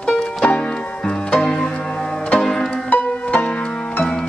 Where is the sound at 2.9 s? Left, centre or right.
Left.